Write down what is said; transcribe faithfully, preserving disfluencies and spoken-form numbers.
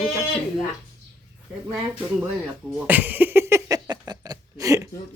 จักที เฮ็ดแม่งจนเบิ่งละกู